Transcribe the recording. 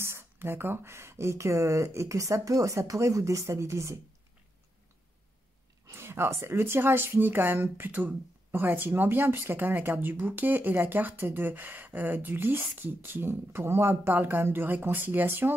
D'accord? Et que ça pourrait vous déstabiliser. Alors, le tirage finit quand même plutôt relativement bien, puisqu'il y a quand même la carte du bouquet et la carte du lys qui, pour moi, parle quand même de réconciliation.